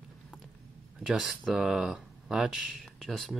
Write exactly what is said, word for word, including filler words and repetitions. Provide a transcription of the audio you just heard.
Adjust the latch adjustment.